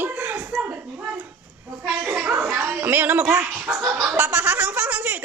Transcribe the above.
没有那么快，把航航放上去。